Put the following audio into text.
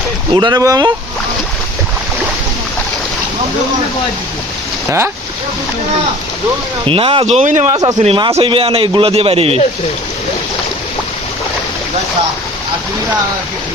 উঠানে বয়ামু। হ্যাঁ না, জমিনে মাছ আসেনি, মাছ হইবে না, এগুলা দিয়ে বাইরে।